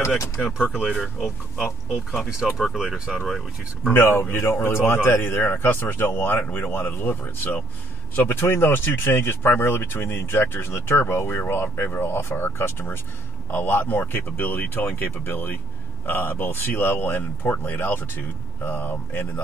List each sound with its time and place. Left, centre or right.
0.4 s speech: centre
2.3 s speech: centre
3.9 s speech: left